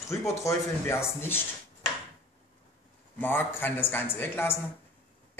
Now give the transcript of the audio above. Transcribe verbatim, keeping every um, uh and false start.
Drüber träufeln, wer es nicht mag, kann das Ganze weglassen.